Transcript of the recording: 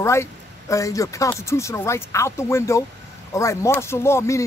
Right? And your constitutional rights out the window. All right, martial law meaning